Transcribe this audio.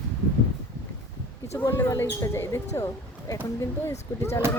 কিছু বললে বলে ইচ্ছা যাই, দেখছো? এখন কিন্তু স্কুটি চালানো।